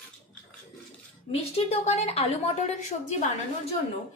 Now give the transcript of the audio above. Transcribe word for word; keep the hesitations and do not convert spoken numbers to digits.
মিষ্টির দোকানের আলু মটরের সবজি বানানোর জন্য।